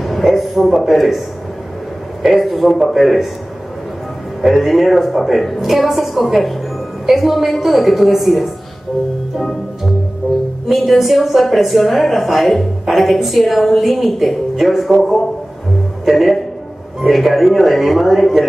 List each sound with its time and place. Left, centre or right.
0.0 s a sound: centre
2.2 s a woman's voice: centre
4.4 s a woman's voice: centre
10.2 s speech: right
10.7 s a woman's voice: centre